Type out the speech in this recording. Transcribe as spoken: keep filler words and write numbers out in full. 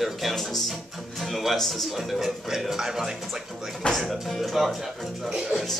They were cannibals. In the West is what they were afraid of. Ironic. It's like like The, the twelve chapter, twelve chapters.